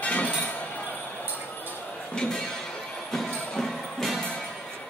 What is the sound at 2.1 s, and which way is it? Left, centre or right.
Speech, centre.